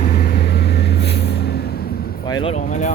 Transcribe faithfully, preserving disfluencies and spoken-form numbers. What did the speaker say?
ปล่อยรถออกมาแล้ว